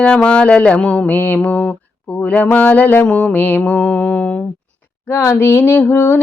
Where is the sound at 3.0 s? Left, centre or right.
Centre.